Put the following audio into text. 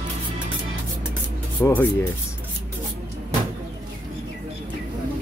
Oh yes.